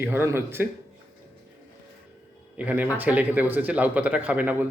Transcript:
শিহরণ হচ্ছে। এখানে আমার ছেলে খেতে বসেছে, লাউ পাতাটা খাবে না বলছে।